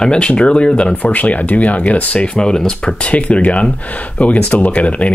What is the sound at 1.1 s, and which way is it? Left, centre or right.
Speech, left.